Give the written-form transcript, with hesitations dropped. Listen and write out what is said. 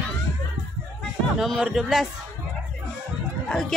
Nomor 12. Oke.